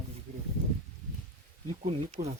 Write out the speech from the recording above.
इकून इकून.